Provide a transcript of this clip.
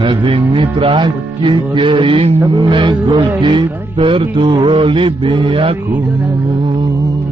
Δημητράκη και είμαι goalkeeper του Ολυμπιακού.